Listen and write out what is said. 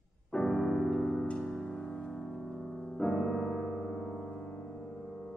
(no speech)